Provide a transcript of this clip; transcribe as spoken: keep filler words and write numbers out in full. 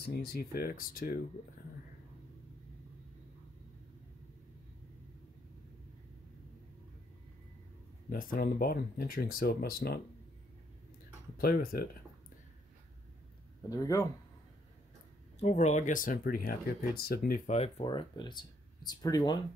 It's an easy fix too. Nothing on the bottom entering, so it must not play with it. But there we go. Overall, I guess I'm pretty happy. I paid seventy-five for it, but it's it's a pretty one.